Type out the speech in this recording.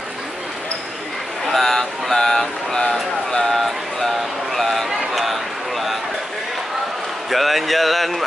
Pulang, pulang, pulang, pulang, pulang, pulang, pulang, pulang. Jalan-jalan.